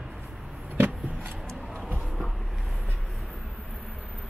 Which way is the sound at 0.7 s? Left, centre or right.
Right.